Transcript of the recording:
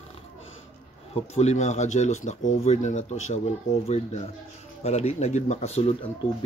Hopefully mga kajelos, na covered na nato siya, well covered na para di na gyud makasulod ang tubig.